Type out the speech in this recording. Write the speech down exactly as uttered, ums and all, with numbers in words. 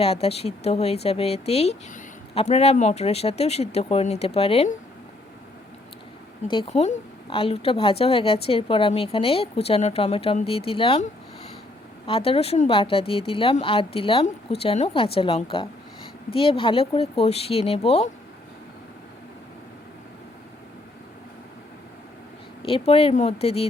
আদা সিদ্ধ হয়ে যাবে এতেই। আপনারা মটরের সাথেও সিদ্ধ করে নিতে পারেন। দেখুন আলুটা ভাজা হয়ে গেছে। এরপর আমি এখানে কুচানো টমেটো দিয়ে দিলাম, আদা রসুন বাটা দিয়ে দিলাম, আর দিলাম কুচানো কাঁচা লঙ্কা। দিয়ে ভালো করে কষিয়ে নেব। এরপর এর মধ্যে দিয়ে